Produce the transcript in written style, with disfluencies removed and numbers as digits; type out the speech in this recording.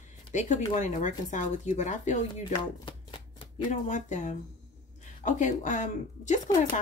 They could be wanting to reconcile with you, but I feel you don't want them. Okay, just clarify.